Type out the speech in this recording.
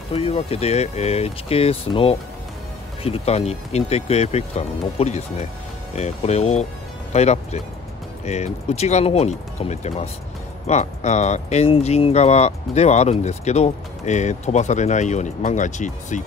というわけで、HKS のフィルターにインテークエフェクターの残りですね、これをタイラップで、内側の方に留めてます。まあ、エンジン側ではあるんですけど、飛ばされないように、万が一吸い